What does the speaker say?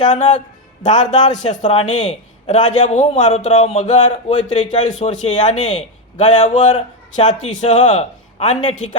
अचानक धारदार शस्त्राने राजाभाऊ मारुतराव मगर, वय 43 वर्षे, याने गळ्यावर, छातीसह अन्य ठिकाणी.